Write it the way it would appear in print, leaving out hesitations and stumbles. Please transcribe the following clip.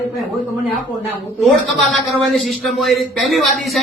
હોય તો મને આપો ના, હું તો તોડ કબાલા કરવાની સિસ્ટમ હોય એ રીત પહેલી વાદી.